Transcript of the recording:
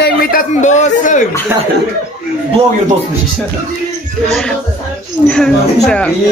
Әңгіме айтатын досың. Блогер досың. Да.